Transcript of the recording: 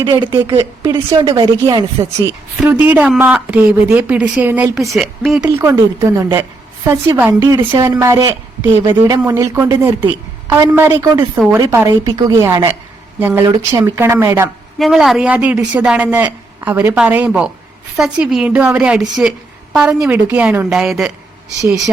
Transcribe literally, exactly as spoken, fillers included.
അടുത്തേക്ക് പിടിച്ചോണ്ട് വരികയാണ് സച്ചി. ശ്രുതിയുടെ അമ്മ രേവതിയെ പിടിച്ചെഴുന്നേൽപ്പിച്ച് വീട്ടിൽ കൊണ്ടിരുത്തുന്നുണ്ട്. സച്ചി വണ്ടി ഇടിച്ചവന്മാരെ രേവതിയുടെ മുന്നിൽ കൊണ്ട് നിർത്തി അവന്മാരെ കൊണ്ട് സോറി പറയിപ്പിക്കുകയാണ്. ഞങ്ങളോട് ക്ഷമിക്കണം മേഡം, ഞങ്ങൾ അറിയാതെ ഇടിച്ചതാണെന്ന് അവര് പറയുമ്പോ സച്ചി വീണ്ടും അവരെ അടിച്ച് പറഞ്ഞു വിടുകയാണ് ഉണ്ടായത്. ശേഷം.